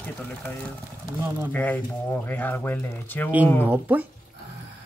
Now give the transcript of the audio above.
Le caído. No, no, no. Ey, vos, es algo de leche, vos. Y no, pues.